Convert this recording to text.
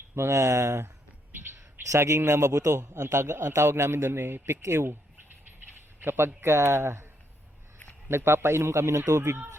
Mga saging na mabuto. Ang tawag namin doon ay pikiw. Kapag nagpapainom kami ng tubig.